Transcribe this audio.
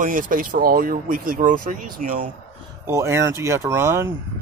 Plenty of space for all your weekly groceries, you know, little errands you have to run.